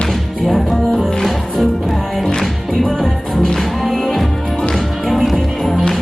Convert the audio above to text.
Yeah, I followed her left to right. We were left to right, and we did it all.